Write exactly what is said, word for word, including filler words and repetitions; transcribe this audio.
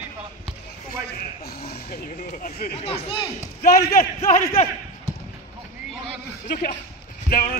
Zahir is there, Zahir is there. It's okay.